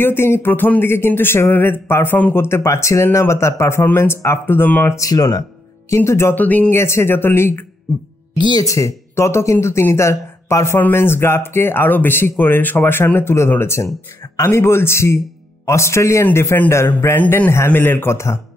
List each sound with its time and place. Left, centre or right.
0.0 s speech: left
4.9 s speech: left
5.9 s speech: left
6.3 s speech: left
6.7 s speech: left
8.4 s speech: left
8.6 s speech: left
17.2 s speech: left